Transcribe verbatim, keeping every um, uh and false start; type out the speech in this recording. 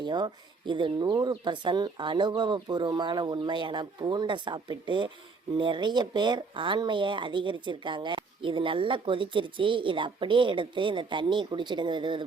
இது நூறு பர்சன்ட் அனுபவபூர்வமான உண்மை. ஆனால் பூண்டை சாப்பிட்டு நிறைய பேர் ஆண்மையை அதிகரிச்சிருக்காங்க. இது நல்லா கொதிச்சிருச்சு. இதை அப்படியே எடுத்து இந்த தண்ணியை குடிச்சிடுங்க. வெது வெது.